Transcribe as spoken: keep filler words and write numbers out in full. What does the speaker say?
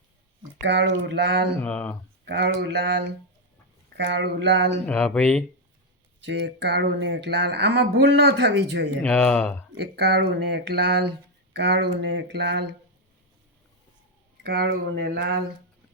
કાળું લાલ. હા. કાળું લાલ, કાળું લાલ. હા ભાઈ. જો એક કાળું ને એક લાલ, આમાં ભૂલ ન થવી જોઈએ. હા. એક કાળું ને એક લાલ, કાળું ને એક લાલ, કાળું ને લાલ.